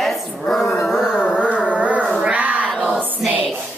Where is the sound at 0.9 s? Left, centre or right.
Centre.